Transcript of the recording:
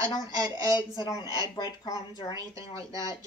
I don't add eggs, I don't add breadcrumbs or anything like that.